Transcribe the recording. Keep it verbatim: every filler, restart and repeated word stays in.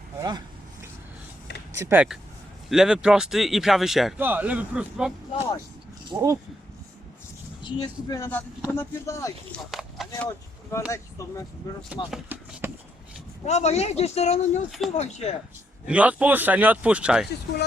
Dobra. Cypek. Lewy prosty i prawy sierp. Da, lewy prosty, prawy. Dawaj. O, Ci nie skupiaj na daty, tylko napierdalaj, kurwa. A nie chodź, kurwa, leci z tą rozmawą. Dawaj, jedziesz teraz, no nie odsuwaj się. Nie odpuszczaj, nie odpuszczaj. Wszystko.